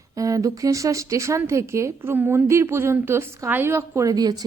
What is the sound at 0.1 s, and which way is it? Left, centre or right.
A woman's voice, right.